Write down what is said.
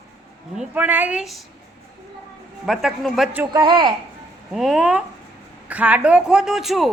હું પણ આવીશ. બતકનું બચ્ચું કહે, હું ખાડો ખોદું છું.